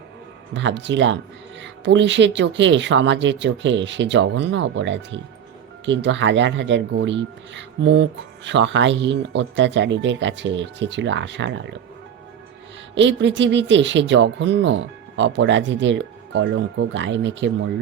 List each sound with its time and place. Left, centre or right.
0.5 s speech: right
12.9 s speech: right